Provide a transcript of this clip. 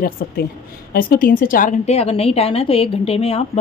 रख सकते हैं। और इसको 3 से 4 घंटे, अगर नहीं टाइम है तो 1 घंटे में आप।